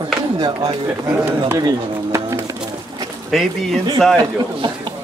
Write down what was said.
Baby inside よ。